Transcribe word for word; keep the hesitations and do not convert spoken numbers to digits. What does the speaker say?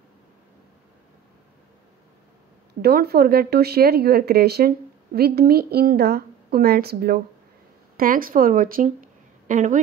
Don't forget to share your creation with me in the comments below. Thanks for watching and we